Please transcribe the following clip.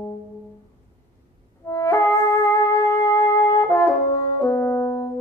(no speech)